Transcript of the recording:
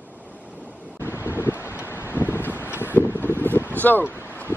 Zo.